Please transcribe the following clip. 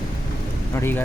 ನೋಡಿ ಈಗ.